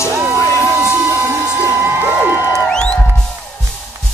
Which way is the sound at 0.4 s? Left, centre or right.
Left.